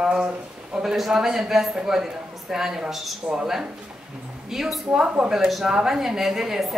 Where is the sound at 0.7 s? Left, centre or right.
Centre.